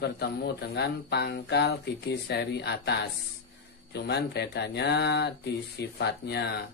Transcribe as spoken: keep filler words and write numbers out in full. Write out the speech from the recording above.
Bertemu dengan pangkal gigi seri atas. Cuman bedanya di sifatnya.